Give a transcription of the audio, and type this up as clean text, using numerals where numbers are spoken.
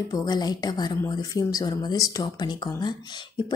போக லைட்டாக வரும்போது, ஃபியூம்ஸ் வரும்போது ஸ்டாப் பண்ணிக்கோங்க. இப்போ.